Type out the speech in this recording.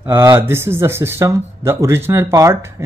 This is the system, the original part.